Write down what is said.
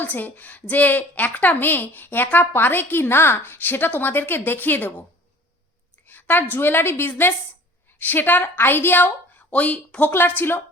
বলছে যে একটা মেয়ে একা পারে কি না সেটা তোমাদেরকে দেখিয়ে দেব। তার জুয়েলারি বিজনেস, সেটার আইডিয়াও ওই ফোকলার ছিল।